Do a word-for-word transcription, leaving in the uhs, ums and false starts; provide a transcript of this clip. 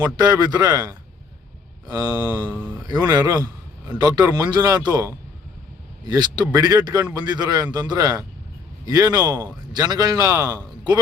ಮೊಟ್ಟೆ ಬಿದ್ದರೆ ಇವನು ಯಾರು, ಡಾಕ್ಟರ್ ಮಂಜುನಾಥ್ ಎಷ್ಟು ಬಿಡಿಗೆಟ್ಕೊಂಡು ಬಂದಿದ್ದಾರೆ ಅಂತಂದರೆ, ಏನು ಜನಗಳನ್ನ ಗೂಬೆ.